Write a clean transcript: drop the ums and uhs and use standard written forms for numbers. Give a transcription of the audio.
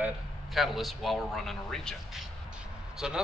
Catalyst while we're running a regen. So another